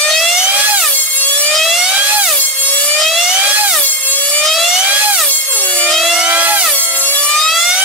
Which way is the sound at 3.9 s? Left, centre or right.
Left.